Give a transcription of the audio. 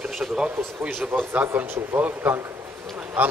Roku swój żywot zakończył Wolfgang.